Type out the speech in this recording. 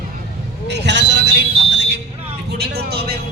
এই খেলা চলাকালীন আপনাদেরকে রিপোর্টিং করতে হবে।